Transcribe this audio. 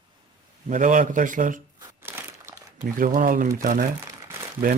Merhaba arkadaşlar. Mikrofon aldım bir tane.